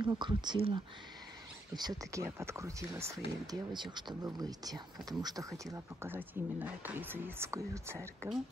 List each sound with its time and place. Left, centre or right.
0.0 s speech: centre